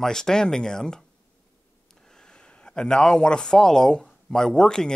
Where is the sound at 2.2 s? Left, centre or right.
Left.